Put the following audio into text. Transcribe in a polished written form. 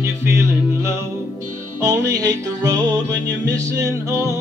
You're feeling low. Only hate the road when you're missing home.